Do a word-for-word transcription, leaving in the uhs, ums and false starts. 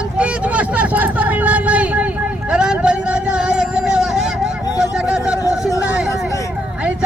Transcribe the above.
कोणतीच गोष्ट स्वस्त मिळणार नाही, कारण बळीराजा हा एकमेव आहे, तो जगाचा पोशिंदा आहे आणि.